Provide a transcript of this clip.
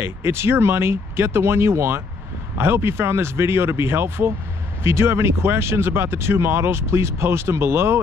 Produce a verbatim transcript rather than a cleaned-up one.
It's your money, get the one you want. I hope you found this video to be helpful. If you do have any questions about the two models, please post them below.